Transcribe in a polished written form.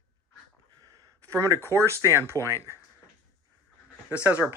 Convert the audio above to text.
From a decor standpoint, this has our